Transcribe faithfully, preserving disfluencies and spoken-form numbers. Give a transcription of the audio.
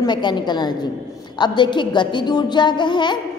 Mechanical energy. अब देखिए गतिज ऊर्जा क्या है।